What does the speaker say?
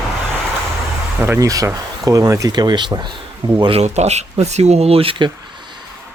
Раніше, коли вони тільки вийшли, був ажіотаж на ці уголочки.